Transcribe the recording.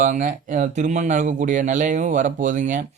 திருமணம் நடக்கக்கூடிய நிலையும் வரப்போகுதுங்க.